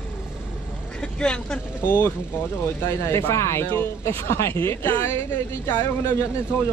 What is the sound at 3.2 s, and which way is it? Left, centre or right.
Speech, left.